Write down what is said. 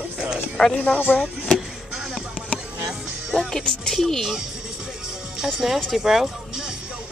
Are they not, bro? Look, it's tea. That's nasty, bro.